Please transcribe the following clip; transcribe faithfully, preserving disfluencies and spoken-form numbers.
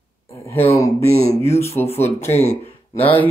Him being useful for the team. Now he